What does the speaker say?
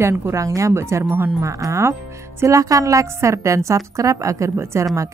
Dan kurangnya Mbok Jar mohon maaf. Silahkan like, share, dan subscribe agar Mbok Jar makin